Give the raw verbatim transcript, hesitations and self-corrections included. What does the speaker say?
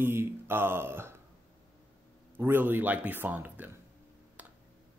Uh, really like be fond of them.